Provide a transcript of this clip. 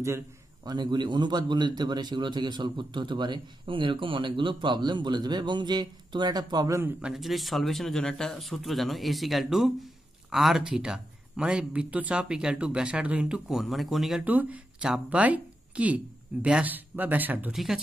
অনেকগুলি অনুপাত বলে দিতে পারে, সেগুলো থেকে সলভ করতে হতে পারে এবং এরকম অনেকগুলো প্রবলেম বলে দেবে। এবং যে তোমার একটা প্রবলেম মানে অ্যাকচুয়ালি সলভেশনের জন্য একটা সূত্র জানো, S equal to R theta, মানে বৃত্তচাপ ইকাল টু ব্যাসার্ধ ইন্টু কোণ, মানে কোণ ইকাল টু চাপ বাই কি ব্যাস বা ব্যাসার্ধ, ঠিক আছে।